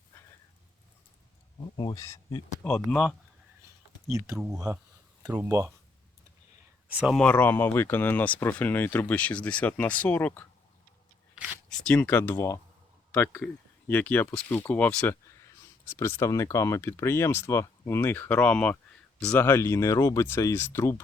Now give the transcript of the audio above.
Ось і одна і друга труба. Сама рама виконана з профільної труби 60 на 40, стінка 2. Так як я поспілкувався з представниками підприємства, у них рама взагалі не робиться із труб.